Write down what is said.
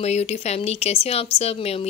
YouTube family, कैसे हो आप सब? मैं उम्मीद।